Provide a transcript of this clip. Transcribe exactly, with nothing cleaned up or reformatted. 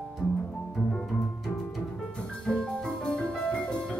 (no speech)